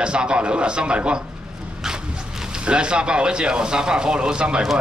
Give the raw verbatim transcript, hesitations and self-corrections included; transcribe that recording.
来三百就好啊，三百块。来三百有欲食无？三百块就好，三百块。